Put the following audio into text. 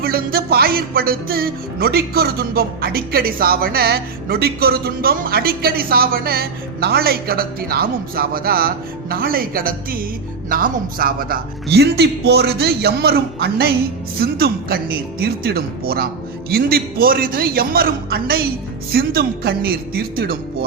விழுந்து பாயிற்படுத்து நொடிக்கொரு துன்பம் அடிக்கடி சாவன, நொடிக்கொரு துன்பம் அடிக்கடி சாவன. நாளை கடத்தி நாமும் சாவதா, நாளை கடத்தி நாமும் சாவதா. இந்தி போரிது எம்மரும் அன்னை சிந்தும் கண்ணீர் தீர்த்திடும் போராம். இந்தி போரிது எம்மரும் அன்னை சிந்தும் கண்ணீர் தீர்த்திடும் போராம்.